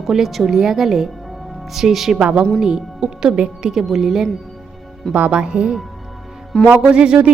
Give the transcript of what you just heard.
সকলে চলিয়া গেলে শ্রী শ্রী বাবামণি উক্ত ব্যক্তিকে বলিলেন, বাবা হে, মগজে যদি